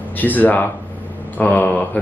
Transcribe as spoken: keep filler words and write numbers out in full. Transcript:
其实啊，呃，很。